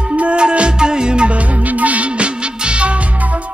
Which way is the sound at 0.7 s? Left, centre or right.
Right.